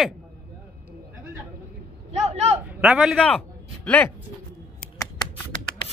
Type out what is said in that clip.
लो लो। Rifle इधर आओ, ले।